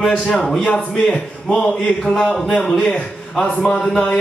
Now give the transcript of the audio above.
レーションおやすみ、もういいからお眠り。朝まで悩。